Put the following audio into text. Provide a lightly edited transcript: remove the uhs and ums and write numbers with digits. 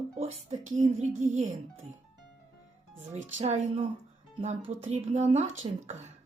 Ось такі інгредієнти. Звичайно, нам потрібна начинка.